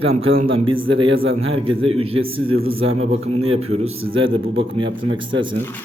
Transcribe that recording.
Telegram kanalından bizlere yazan herkese ücretsiz yıldızname bakımını yapıyoruz. Sizler de bu bakımı yaptırmak isterseniz.